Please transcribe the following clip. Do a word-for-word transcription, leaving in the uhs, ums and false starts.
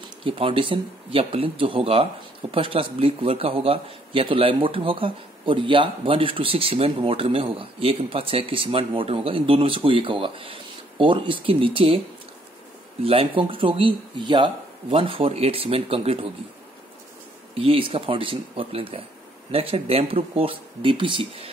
कि फाउंडेशन या प्लिंथ जो होगा वो first class brick work का होगा, या तो लाइम मोर्टर होगा और या one is to six cement mortar में होगा, एक अनुपात छह की सीमेंट मोर्टर होगा, इन दोनों में से कोई एक होगा। और इसके नीचे लाइम कंक्रीट होगी या one four eight cement concrete होगी। ये इसका फाउंडेशन और प्लिंथ का है। नेक्स्ट है damp proof course D P C.